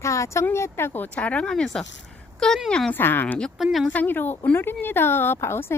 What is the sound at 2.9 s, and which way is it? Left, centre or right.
Speech, left.